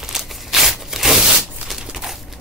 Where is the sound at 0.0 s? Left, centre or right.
Centre.